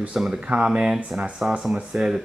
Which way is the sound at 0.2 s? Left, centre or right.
Centre.